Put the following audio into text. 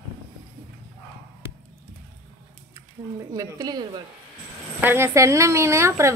நெத்திலி கருவாடு. பாருங்க, சென்ன மீன் அப்புறம்.